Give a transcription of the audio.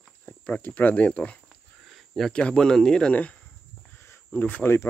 Pra aqui pra dentro, ó. E aqui as bananeiras, né? Onde eu falei pra